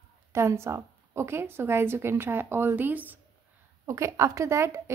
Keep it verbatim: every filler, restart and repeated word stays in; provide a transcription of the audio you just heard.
Tons of. Okay, so guys, you can try all these. Okay, after that,